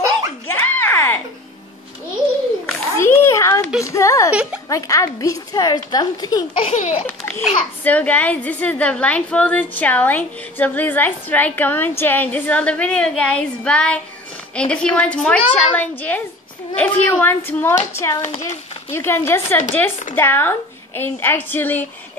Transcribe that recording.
My God! See how it looks? Like I beat her or something. So guys, this is the blindfolded challenge. So please like, subscribe, comment, share, and this is all the video, guys. Bye. And if you want more challenges, you can just suggest down and actually.